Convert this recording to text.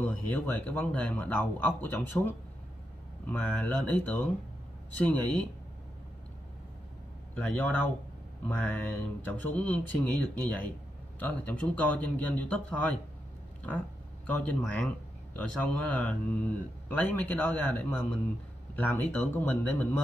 Người hiểu về cái vấn đề mà đầu óc của Trọng Sún mà lên ý tưởng suy nghĩ là do đâu mà Trọng Sún suy nghĩ được như vậy. Đó là Trọng Sún coi trên kênh YouTube thôi đó, coi trên mạng rồi xong đó là lấy mấy cái đó ra để mà mình làm ý tưởng của mình để mình mơ.